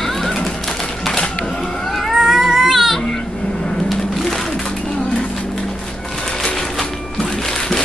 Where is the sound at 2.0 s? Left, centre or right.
Centre.